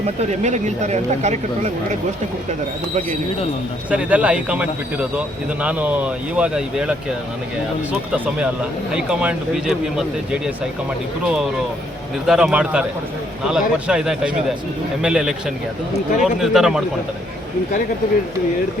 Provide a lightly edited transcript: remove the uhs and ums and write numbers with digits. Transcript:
ಮತ್ತೆ ಅವ್ರು MLA ನಿಲ್ತಾರೆ ಅಂತ ಕಾರ್ಯಕರ್ತರೊಳಗೆ ಹೊರಗಡೆ ಘೋಷಣೆ ಕೊಡ್ತಾ ಇದ್ದಾರೆ. ಅದ್ರ ಬಗ್ಗೆ ಏನು? ಸರ್, ಇದೆಲ್ಲ ಹೈಕಮಾಂಡ್ ಬಿಟ್ಟಿರೋದು. ಇದು ನಾನು ಇವಾಗ ಇವು ಹೇಳಕ್ಕೆ ನನಗೆ ಅದು ಸೂಕ್ತ ಸಮಯ ಅಲ್ಲ. High command, BJP ಮತ್ತು JDS high command ಇಬ್ಬರು ಅವರು ನಿರ್ಧಾರ ಮಾಡ್ತಾರೆ. 4 ವರ್ಷ ಇದೆ, ಟೈಮ್ ಇದೆ MLA ಎಲೆಕ್ಷನ್ಗೆ. ಅದು ಅವ್ರು ನಿರ್ಧಾರ ಮಾಡ್ಕೊಳ್ತಾರೆ. ನಿಮ್ಮ ಕಾರ್ಯಕರ್ತರು ಹೇಳ್ತೀವಿ 2.